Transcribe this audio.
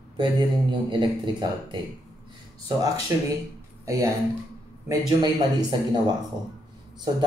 Pwede rin yung electrical tape. So actually, ayan, medyo may mali sa ginawa ko. So